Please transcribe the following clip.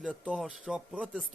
Для того, щоб протистояти.